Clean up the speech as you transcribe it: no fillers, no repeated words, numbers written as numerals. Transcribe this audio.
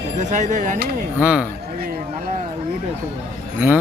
పెద్ద సైజే కానీ అవి మళ్ళా వీటి వస్తుంది.